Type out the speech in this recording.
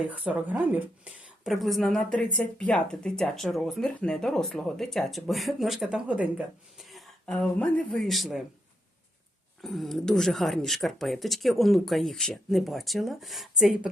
Їх 40 грамів, приблизно на 35 дитячий розмір, не дорослого, дитячий, бо ножка там худенька. В мене вийшли дуже гарні шкарпеточки, онука їх ще не бачила. Це їй.